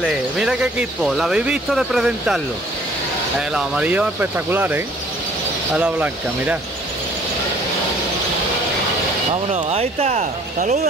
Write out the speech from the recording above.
Mira qué equipo, ¿la habéis visto de presentarlo? El amarillo es espectacular, ¿eh? A la blanca, mirad. Vámonos, ahí está, saluda.